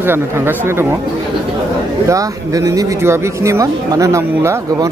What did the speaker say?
जानो थांगासिनो दङ। दा दिनैनि भिडिअआ बेखिनिमोन, मानो होनना बुङोब्ला गोबां।